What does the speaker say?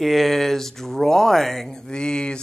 is drawing these